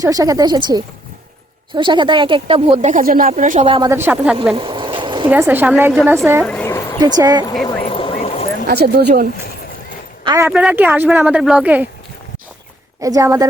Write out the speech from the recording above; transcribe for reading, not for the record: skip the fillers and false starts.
সরষে খেতে এসেছি। সরষে খেতে এক একটা ভূত দেখার জন্য আপনারা সবাই আমাদের সাথে থাকবেন, ঠিক আছে? সামনে একজন আছে, পিছে আছে দুজন। আর আপনারা কি আসবেন আমাদের ব্লগে? এই যে আমাদের।